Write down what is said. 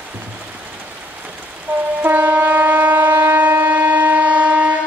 (no speech)